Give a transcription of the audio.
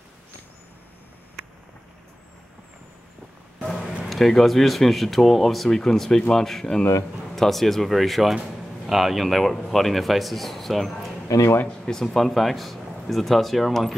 Okay guys, we just finished the tour. Obviously we couldn't speak much and the tarsiers were very shy. You know, they were hiding their faces. So anyway, here's some fun facts. Here's the Tarsier monkey.